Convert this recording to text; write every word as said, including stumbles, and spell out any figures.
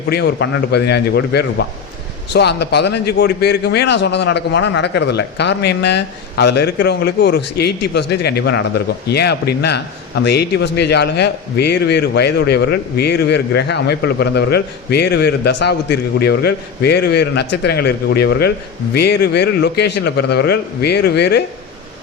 எப்படியும் ஒரு பன்னெண்டு பதினஞ்சு கோடி பேர் இருப்பான். ஸோ அந்த பதினஞ்சு கோடி பேருக்குமே நான் சொன்னது நடக்குமானா நடக்கிறதில்ல. காரணம் என்ன? அதில் இருக்கிறவங்களுக்கு ஒரு எயிட்டி பர்சன்டேஜ் கண்டிப்பாக நடந்திருக்கும். ஏன் அப்படின்னா அந்த எயிட்டி பர்சன்டேஜ் ஆளுங்க வேறு வேறு வயதுடையவர்கள், வேறு வேறு கிரக அமைப்பில் பிறந்தவர்கள், வேறு வேறு தசாபுத்தி இருக்கக்கூடியவர்கள், வேறு வேறு நட்சத்திரங்கள் இருக்கக்கூடியவர்கள், வேறு வேறு லொக்கேஷனில் பிறந்தவர்கள், வேறு வேறு.